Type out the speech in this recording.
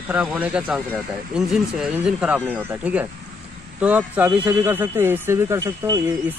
ख़राब होने का चांस रहता है, इंजन ख़राब नहीं होता, ठीक है। तो आप चाबी से भी कर सकते हो, इससे भी कर सकते हो, ये।